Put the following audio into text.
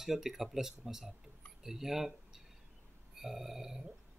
13,1. Artinya